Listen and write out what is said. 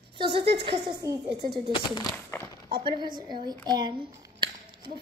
So since it's Christmas Eve, it's a tradition. Open a present early and.